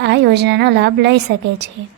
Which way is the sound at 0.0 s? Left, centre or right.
Right.